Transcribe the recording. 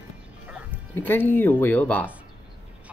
应该有威尔吧？